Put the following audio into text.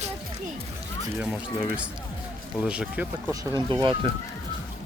Є можливість лежаки також орендувати.